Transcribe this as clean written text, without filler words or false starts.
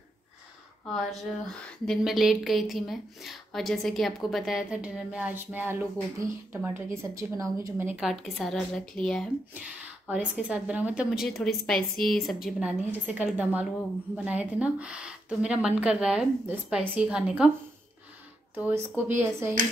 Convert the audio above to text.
और दिन में लेट गई थी मैं। और जैसे कि आपको बताया था डिनर में आज मैं आलू गोभी टमाटर की सब्ज़ी बनाऊंगी, जो मैंने काट के सारा रख लिया है। और इसके साथ बनाऊँ, मतलब मुझे थोड़ी स्पाइसी सब्ज़ी बनानी है। जैसे कल दम आलू बनाए थे ना, तो मेरा मन कर रहा है स्पाइसी खाने का, तो इसको भी ऐसा ही।